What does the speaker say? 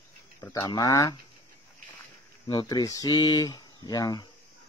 Pertama, nutrisi yang